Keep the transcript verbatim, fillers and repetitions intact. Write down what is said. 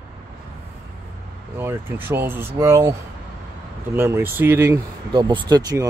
And all your controls as well. The memory seating, double stitching on.